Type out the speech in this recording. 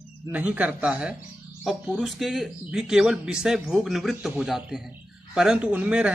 नहीं करता है और पुरुष के भी केवल विषय भोग निवृत्त हो जाते हैं, परंतु उनमें।